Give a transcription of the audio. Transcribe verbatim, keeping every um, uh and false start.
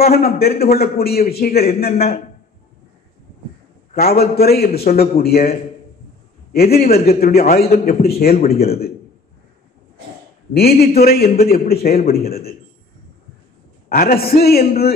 நாம் தெரிந்து கொள்ளக்கூடிய விஷயங்கள் என்னென்ன? காவல்துறை என்று சொல்லக்கூடிய எதிரி வர்க்கத்தினுடைய ஆயுதம் எப்படி செயல்படுகிறது, நீதித்துறை என்பது எப்படி செயல்படுகிறது, அரசு என்று.